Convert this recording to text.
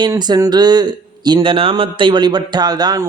சென்று இந்த நாமத்தை வழிபட்டால்தான்.